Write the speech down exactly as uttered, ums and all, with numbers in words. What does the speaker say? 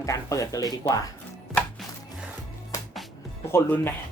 การเปิดกันเลยดีกว่า ทุกคนลุ้นไหม